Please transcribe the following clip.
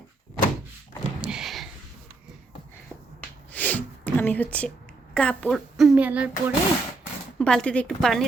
আমি হচ্ছে কাপড় মেলার পরে বালতিতে একটু পানি।